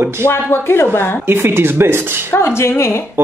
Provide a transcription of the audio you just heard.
Watwa ki Lubanga. If it is based Ka ojenge.